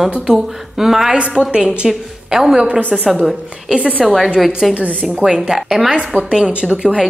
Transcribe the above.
AnTuTu, mais potente é o meu processador. Esse celular de 850 é mais potente do que o